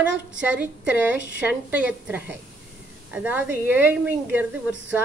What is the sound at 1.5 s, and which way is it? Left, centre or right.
A woman's voice, centre.